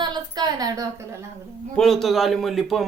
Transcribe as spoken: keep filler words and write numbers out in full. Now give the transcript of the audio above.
मलाच काय नाही डोक्याला लागलं. पळतच आली म्हणली प.